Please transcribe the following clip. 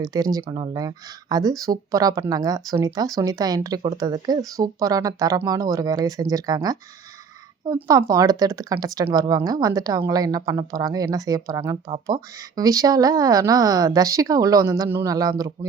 தெரிஞ்சுக்கணும் இல்லையா? அது சூப்பராக பண்ணாங்க சுனிதா. சுனிதா என்ட்ரி கொடுத்ததுக்கு சூப்பரான தரமான ஒரு வேலையை செஞ்சுருக்காங்க. பார்ப்போம், அடுத்தடுத்து கண்டஸ்டன்ட் வருவாங்க. வந்துட்டு அவங்களாம் என்ன பண்ண போகிறாங்க, என்ன செய்ய போகிறாங்கன்னு பார்ப்போம். விஷாலை ஆனால் தர்ஷிகா உள்ளே வந்திருந்தா இன்னும் நல்லா இருந்திருக்கும்னு.